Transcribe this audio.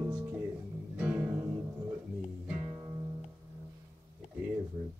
Is getting laid but me. Everybody.